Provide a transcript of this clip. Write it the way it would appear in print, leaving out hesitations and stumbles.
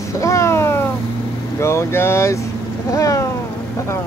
Going, guys.